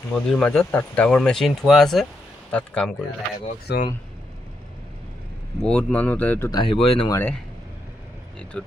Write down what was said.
নদীৰ মাজত তাত ডাঙৰ মেচিন থোৱা আছে, তাত কাম কৰিব। কওকচোন, বহুত মানুহ এইটোত আহিবই নোৱাৰে এইটোত।